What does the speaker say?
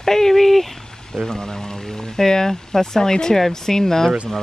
Baby. There's another one over there. Yeah, that's the only two I've seen though. There was another.